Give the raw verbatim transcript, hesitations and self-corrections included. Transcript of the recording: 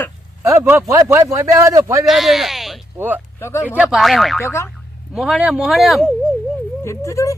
એ ભોય ભોય ભોય ભોય બેહવા દો, ભોય બેહવા દો એને. ઓ, એ ક્યાં ભારે હે? ચોકર. મોહણિયા, મોહણિયા.